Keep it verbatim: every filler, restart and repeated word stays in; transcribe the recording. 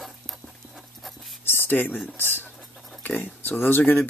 statements. Okay, so those are going to